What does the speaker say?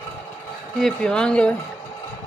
ये पीवांगे भाई।